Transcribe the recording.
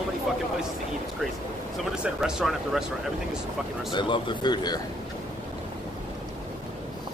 Many fucking places to eat. It's crazy. Someone just said restaurant after restaurant. Everything is a fucking restaurant. They love their food here.